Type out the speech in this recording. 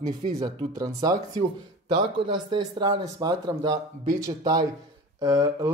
Fee za tu transakciju, tako da s te strane smatram da bit će taj